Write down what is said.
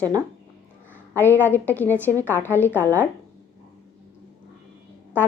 না। আর এর আগেরটা কিনেছি আমি কাঠালি কালার। তার।